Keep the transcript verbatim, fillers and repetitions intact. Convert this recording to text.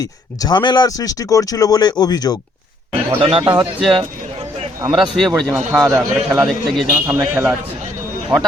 ঝামেলার সৃষ্টি করছিল বলে অভিযোগ। ঘটনাটা হচ্ছে, আমরা শুয়ে পড়েছিলাম খাওয়া দাওয়া করে, খেলা দেখতে গিয়েছিলাম, সামনে খেলা হচ্ছে। হঠাৎ।